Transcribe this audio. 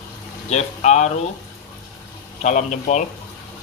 Jeff Aru, salam jempol.